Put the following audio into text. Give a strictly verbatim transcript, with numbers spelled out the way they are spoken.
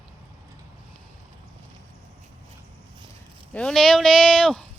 เร็วเร็วเร็ว